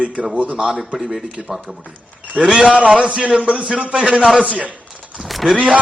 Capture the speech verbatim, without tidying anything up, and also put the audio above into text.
வைக்கிற போது நான் எப்படி வேடிக்கை பார்க்க முடியும்? பெரியார் அரசியல் என்பது சிறுத்தைகளின் அரசியல். பெரியார்.